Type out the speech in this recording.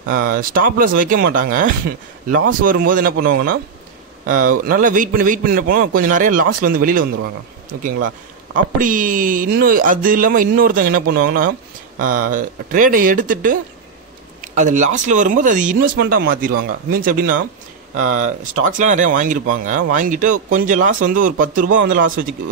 Stop loss வைக்க மாட்டாங்க. Loss வரும்போது என்ன பண்ணுவாங்கன்னா, நல்லா வெயிட் பண்ணி வெயிட் பண்ணி என்ன பண்ணுவாங்க, கொஞ்சம் நிறைய லாஸில் வந்து வெளியில் வந்துடுவாங்க. ஓகேங்களா? அப்படி இன்னும் அது இல்லாமல் இன்னொருத்தவங்க என்ன பண்ணுவாங்கன்னா, ட்ரேடை எடுத்துட்டு அது லாஸில் வரும்போது அது இன்வெஸ்ட்மெண்ட்டாக மாற்றிடுவாங்க. மீன்ஸ் எப்படின்னா, ஸ்டாக்ஸ்லாம் நிறையா வாங்கியிருப்பாங்க. வாங்கிட்டு கொஞ்சம் லாஸ் வந்து ஒரு 10 ரூபா வந்து லாஸ் வச்சு.